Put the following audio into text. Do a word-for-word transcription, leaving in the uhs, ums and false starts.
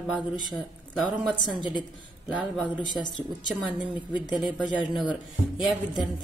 बहादूर शा औरंगाबाद संचलित लाल बहादूर शास्त्री उच्च माध्यमिक विद्यालय, बजाजनगर या विद्यार्थ्यांनी.